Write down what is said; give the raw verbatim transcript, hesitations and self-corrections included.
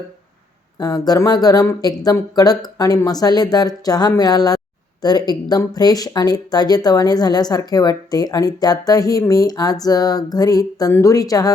गरमागरम एकदम कडक आणि मसालेदार चहा मिळाला तर एकदम फ्रेश आणि ताजेतवाने झाल्यासारखे वाटते. आणि त्यातही मी आज घरी तंदुरी चहा.